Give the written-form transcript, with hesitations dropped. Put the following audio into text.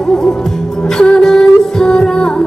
단 한 사람.